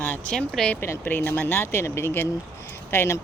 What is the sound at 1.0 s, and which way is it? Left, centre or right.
Speech, left.